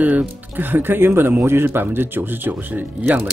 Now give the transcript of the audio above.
跟原本的模具是99%是一样的。